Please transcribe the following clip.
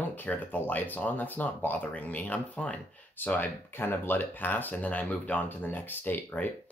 Don't care that the light's on. That's not bothering me. I'm fine. So I kind of let it pass, and then I moved on to the next state, right?